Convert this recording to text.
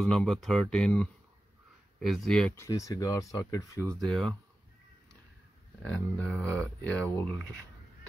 Number 13 is the actually cigar socket fuse there, and yeah, we'll